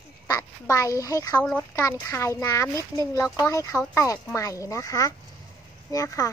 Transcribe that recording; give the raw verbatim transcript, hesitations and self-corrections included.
ตัดใบให้เขาลดการคายน้ำนิดนึงแล้วก็ให้เขาแตกใหม่นะคะ เนี่ยค่ะ